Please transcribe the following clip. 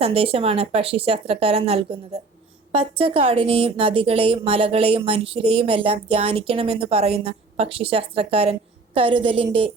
സന്ദേശമാണ് പക്ഷിശാസ്ത്രക്കാരൻ നൽകുന്നത്. പച്ചക്കാടിനെയും നദികളെയും മലകളെയും മനുഷ്യരെയുമെല്ലാം ധ്യാനിക്കണമെന്ന് പറയുന്ന പക്ഷിശാസ്ത്രക്കാരൻ കരുതലിന്റെ.